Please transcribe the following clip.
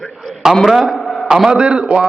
আমরা আমাদের।